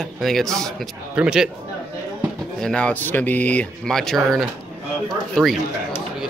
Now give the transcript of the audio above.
I think it's pretty much it. And now it's going to be my turn 3.